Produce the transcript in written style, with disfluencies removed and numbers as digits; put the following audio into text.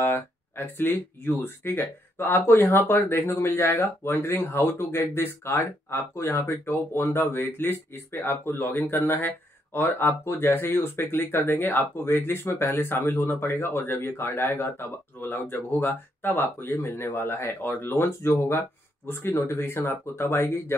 actually use. ठीक है, तो आपको यहाँ पर देखने को मिल जाएगा wondering how to get this card. आपको यहाँ पे top on the wait list, इस पे आपको लॉगिन करना है और आपको जैसे ही उस पर क्लिक कर देंगे आपको वेट लिस्ट में पहले शामिल होना पड़ेगा और जब ये कार्ड आएगा तब रोल आउट जब होगा तब आपको ये मिलने वाला है। और लॉन्च जो होगा उसकी नोटिफिकेशन आपको तब आएगी जब।